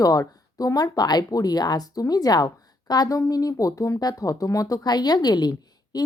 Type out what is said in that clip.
জ্বর, তোমার পায়ে পড়ি, আজ তুমি যাও। কাদম্বিনী প্রথমটা থতমত খাইয়া গেলেন।